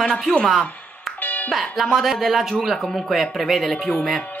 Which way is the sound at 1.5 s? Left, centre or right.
Centre.